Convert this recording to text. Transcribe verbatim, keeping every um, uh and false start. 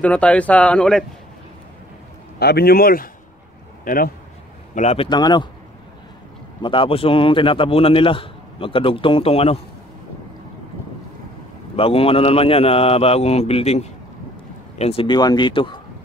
Dito na tayo sa ano ulit, Avenue Mall. Yan o. Malapit ng ano. Matapos yung tinatabunan nila, magkadugtong tong ano. Bagong ano na naman yan, ah, bagong building. Yan si B one B two.